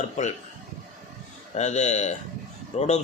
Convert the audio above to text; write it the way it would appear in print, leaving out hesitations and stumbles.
Purple, அதாவது.